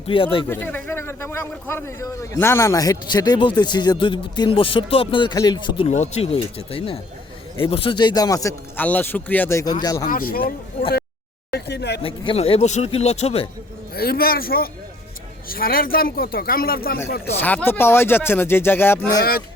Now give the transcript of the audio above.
শুক্রিয়া আদায় করেন। না না না, সেটাই বলতেছি যে 2-3 বছর তো আপনাদের খালি শুধু লসই হয়েছে, তাই না? এই বছর যেই দাম আছে আল্লাহ শুক্রিয়া আদায় করেন যে আলহামদুলিল্লাহ। না, কেন এই বছর কি লস হবে? এবার সারের দাম কত, কামলার দাম কত? সার তো পাওয়াই যাচ্ছে না যে জায়গায় আপনি।